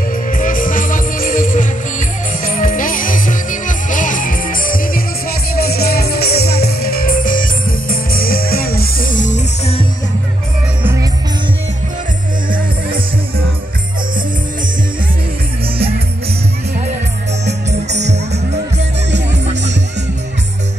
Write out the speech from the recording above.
Bos bawang Mimi Ruswati. Mimi Ruswati bos bawang. Mimi Ruswati bos bawang Mimi Ruswati. Bunda kalau sayang repal dekorasi senajan sering.